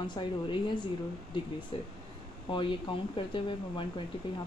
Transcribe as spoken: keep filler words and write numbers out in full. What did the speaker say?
Side हो रही है ज़ीरो डिग्री से और ये काउंट करते हुए मैं वन ट्वेंटी पे यहाँ।